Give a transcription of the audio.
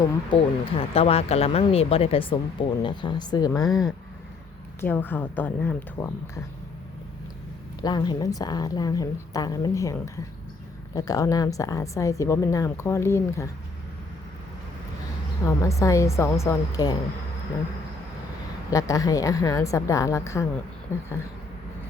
มปูนค่ะ แต่ว่ากะละมังนี้บ่ได้ผสมปูนนะคะซื้อมา เกี่ยวข้าวตอนน้ำท่วมค่ะ ล้างให้มันสะอาดล้างให้มันตากให้มันแห้งค่ะ แล้วก็เอาน้ำสะอาดใส่สิบ่แม่นน้ำคลอรีนค่ะ เอามาใส่2 ช้อนแกงนะ แล้วก็ให้อาหารสัปดาห์ละครั้งนะคะ